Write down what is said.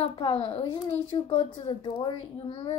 No problem. We just need to go to the door. You remember?